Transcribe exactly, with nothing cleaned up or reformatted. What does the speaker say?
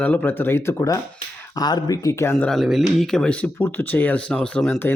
ప్రతి రైతు కూడా ఆర్బీకే కేంద్రాలు వెళ్ళి ఈకేవైసీ పూర్తి చేయాల్సిన అవసరం ఎంతైనా.